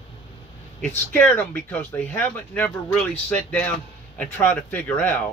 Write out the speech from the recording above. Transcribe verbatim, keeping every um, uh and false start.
It scared them because they haven't never really sat down and tried to figure out.